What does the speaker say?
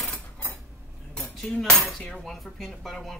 I got two knives here, one for peanut butter, one